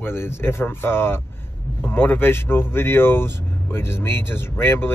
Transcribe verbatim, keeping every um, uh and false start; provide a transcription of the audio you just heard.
Whether it's inform, uh, motivational videos, whether it's just me just rambling.